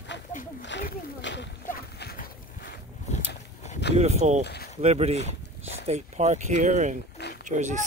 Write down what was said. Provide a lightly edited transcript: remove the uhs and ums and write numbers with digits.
Beautiful Liberty State Park here in Jersey.